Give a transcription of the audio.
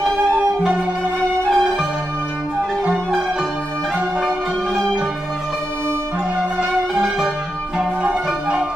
(no speech)